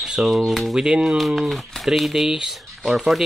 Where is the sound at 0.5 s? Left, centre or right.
Centre.